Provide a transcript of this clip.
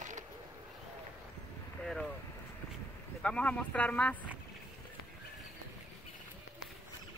Pero les vamos a mostrar más.